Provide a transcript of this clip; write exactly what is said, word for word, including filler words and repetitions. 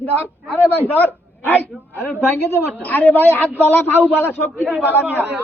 আরে ভাই ধর, এই। আরে ভেঙে দে মারটা। আরে ভাই, হাত বালা, পাউ বালা, সব কিছু বালা মিয়া।